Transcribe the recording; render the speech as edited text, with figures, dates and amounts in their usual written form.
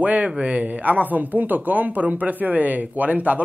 Web amazon.com por un precio de $40.